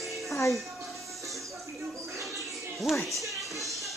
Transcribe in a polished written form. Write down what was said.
Hi. What?